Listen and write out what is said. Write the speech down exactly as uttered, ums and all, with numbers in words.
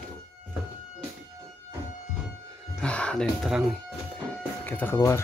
Ah, ada yang terang nih. Kita keluar.